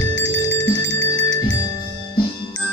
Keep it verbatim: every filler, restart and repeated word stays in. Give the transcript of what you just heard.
(no speech)